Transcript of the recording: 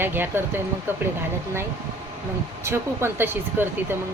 घ्या करतोय, मग कपडे घालत नाही. मग छकू पण तशीच करते तर मग.